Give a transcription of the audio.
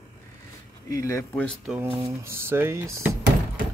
Y le he puesto 6.